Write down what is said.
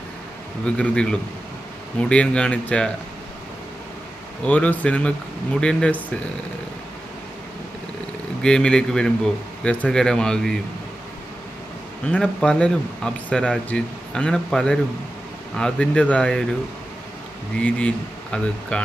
വികൃതികളും മുടിയൻ കാണിച്ച ഓരോ സിനിമ മുടിയന്റെ ഗെയിമിലേക്ക് വരുമ്പോൾ രസകരമാകുകയും അങ്ങനെ പലരും അപ്സര, അങ്ങനെ പലരും അതിന്റേതായൊരു രീതിയിൽ അത്.